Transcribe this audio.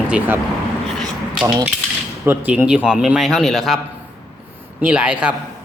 สิครับ ของ รถเก๋งยี่ห้อใหม่ๆเฮานี่แหละครับ มีหลายครับ